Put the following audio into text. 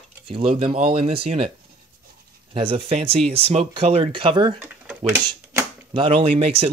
if you load them all in this unit. It has a fancy smoke-colored cover, which not only makes it